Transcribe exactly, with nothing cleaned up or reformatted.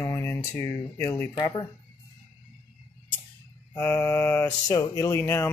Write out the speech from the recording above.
Going into Italy proper. Uh, so Italy now.